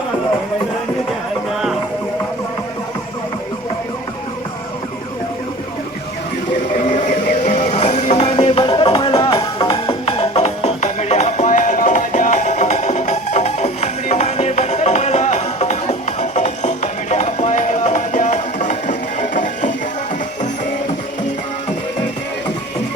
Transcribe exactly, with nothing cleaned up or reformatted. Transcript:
सगळ्या पायाला माझ्या, लंगडी माने बसत मला, सगळ्या पायाला माझ्या.